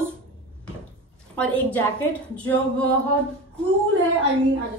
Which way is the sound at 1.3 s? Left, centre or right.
Centre.